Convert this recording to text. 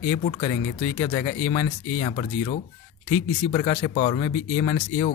ए put करेंगे तो ये क्या हो जाएगा, ए माइनस ए यहाँ पर 0। ठीक इसी प्रकार से पावर में भी ए माइनस ए।